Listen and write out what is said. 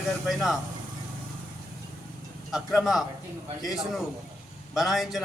గారి పైన అక్రమ కేసును బనాయించిన.